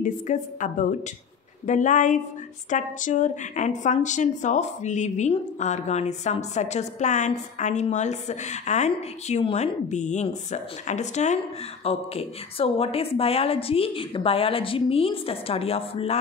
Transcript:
Discuss about the life, structure and functions of living organisms such as plants, animals and human beings. Understand? Okay. So what is biology? The biology means the study of life.